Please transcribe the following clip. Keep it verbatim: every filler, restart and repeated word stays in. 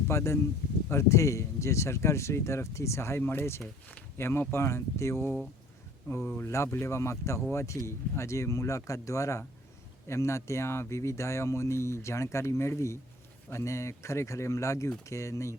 ઉત્પાદન અર્થે જે સરકારશ્રી તરફથી સહાય મળે છે એમાં પણ તેઓ લાભ લેવા માગતા હોવાથી આજે મુલાકાત દ્વારા એમના ત્યાં વિવિધ આયામોની જાણકારી મેળવી અને ખરેખર એમ લાગ્યું કે નહીં.